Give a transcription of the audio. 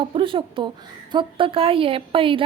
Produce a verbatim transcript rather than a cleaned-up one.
वापरू शकतो. फक्त काय आहे, पहिला.